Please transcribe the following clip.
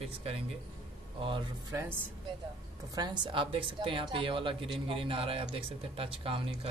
Fix करेंगे। और friends, तो फ्रेंड्स आप देख सकते हैं यहाँ पे ये वाला ग्रीन ग्रीन आ रहा है, आप देख सकते हैं टच काम नहीं कर।